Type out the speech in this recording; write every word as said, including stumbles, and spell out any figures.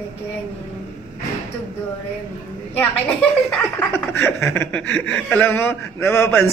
Kenny, tug do re mi. Yeah, kaya na. Alam mo, napapansin.